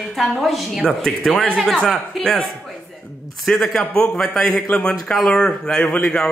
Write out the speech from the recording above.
Ele tá nojento. Não, tem que ter um arzinho condicionado. Pensa, você daqui a pouco vai estar aí reclamando de calor. Aí eu vou ligar o